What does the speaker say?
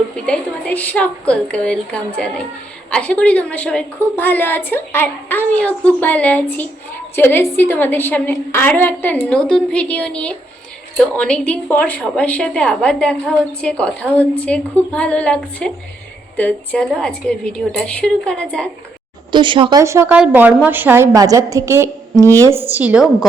অর্পিতাই তোমাদের সকলকে welcome জানাই। আশা করি তোমরা সবাই খুব ভালো আছো আর আমিও খুব ভালো আছি। চলে এসেছি তোমাদের সামনে আরও একটা নতুন ভিডিও নিয়ে। তো অনেক দিন পর সবার সাথে আবার দেখা হচ্ছে, কথা হচ্ছে, খুব ভালো লাগছে। তো চলো আজকের ভিডিওটা শুরু করা যাক। তো সকাল সকাল বরমশাই বাজার থেকে নিয়ে এসেছিল।